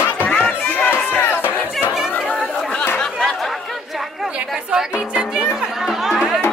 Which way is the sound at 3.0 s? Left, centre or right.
Centre.